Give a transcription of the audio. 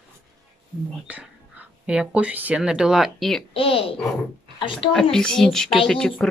Вот. Я кофе себе налила и Эй, а что апельсинчики вот эти.